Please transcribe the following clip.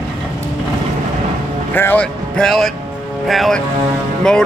Pallet, pallet, pallet, motor.